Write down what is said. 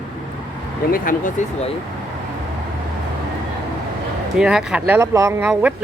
ยังไม่ทำก็สวย นี่นะฮะขัดแล้วรับรองเงาเว็บ.